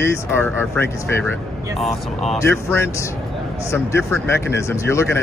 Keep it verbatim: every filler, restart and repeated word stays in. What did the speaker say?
These are, are Frankie's favorite. Yes. Awesome, awesome. Different, some different mechanisms. You're looking at